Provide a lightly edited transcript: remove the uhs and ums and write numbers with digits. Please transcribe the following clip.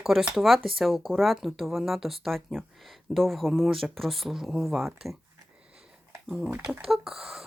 Користуватися акуратно, то вона достатньо довго може прослугувати. От, а так.